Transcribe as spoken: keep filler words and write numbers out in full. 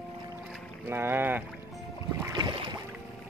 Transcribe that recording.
Nah.